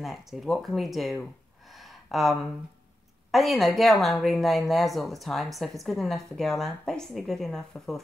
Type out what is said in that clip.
Connected? What can we do? And you know, Guerlain rename theirs all the time, so if it's good enough for Guerlain, basically good enough for Full.